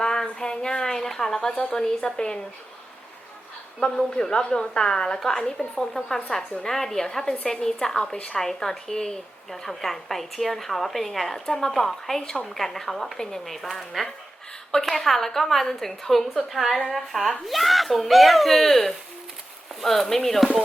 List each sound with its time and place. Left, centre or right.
0.0 s a sound: centre
1.4 s a woman's voice: left
3.8 s a woman's voice: centre